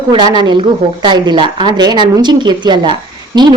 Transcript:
ಕೂಡ ನಾನು ಎಲ್ಗೂ ಹೋಗ್ತಾ ಇದ್ದಿಲ್ಲ. ಆದ್ರೆ ನಾನು ಮುಂಚಿನ ಕೀರ್ತಿ ಅಲ್ಲ. ನೀನು.